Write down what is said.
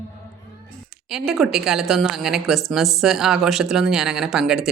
എന്റെ കുട്ടിക്കാലത്തൊന്നും അങ്ങനെ ക്രിസ്മസ് ആഘോഷത്തിലൊന്നും ഞാനങ്ങനെ പങ്കെടുത്തിട്ടില്ല.